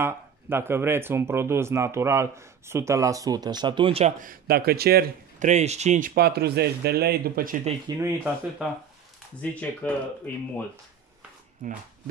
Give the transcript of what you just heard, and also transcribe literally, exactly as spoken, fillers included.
Dacă vreți un produs natural o sută la sută. Și atunci, dacă ceri treizeci și cinci patruzeci de lei după ce te-ai chinuit atâta, zice că e mult. Nu.